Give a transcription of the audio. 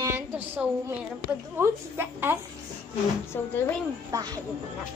Ayan, so meron pa doon sa taas. So, dalawa yung bahay nila.